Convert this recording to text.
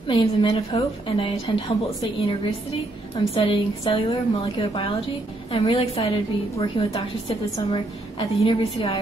My name is Amanda Pope, and I attend Humboldt State University. I'm studying cellular molecular biology. I'm really excited to be working with Dr. Stipp this summer at the University of